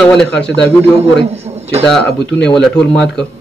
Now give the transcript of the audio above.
ولې خرڅ دا ویډیو وګورئ چې دا ابوتونه ولا ټول مات کړ.